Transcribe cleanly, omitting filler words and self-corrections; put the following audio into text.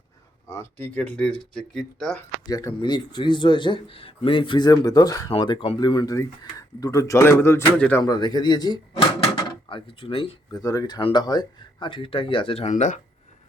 টি কেটলির যে কিটটা, যে একটা মিনি ফ্রিজ রয়েছে, মিনি ফ্রিজের ভেতর আমাদের কমপ্লিমেন্টারি দুটো জলের বোতল ছিল, যেটা আমরা রেখে দিয়েছি। আর কিছু নেই। ভেতরে কি ঠান্ডা হয়? হ্যাঁ, ঠিকঠাকই আছে ঠান্ডা।